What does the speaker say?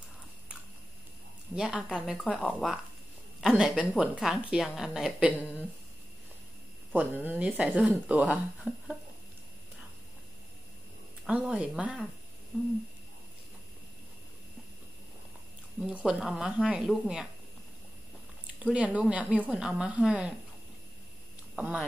แยกอาการไม่ค่อยออกว่า อันไหนเป็นผลข้างเคียง อันไหนเป็น ผลนิสัยส่วนตัว อร่อยมาก มีคนเอามาให้ลูกเนี้ย ทุเรียนลูกเนี้ย มีคนเอามาให้ ประมาณ